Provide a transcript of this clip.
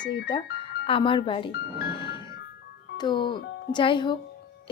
যে এটা আমার বাড়ি। তো যাই হোক।